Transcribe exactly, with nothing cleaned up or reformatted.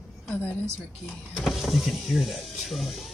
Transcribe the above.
Oh, that is Ricky. You can hear that truck.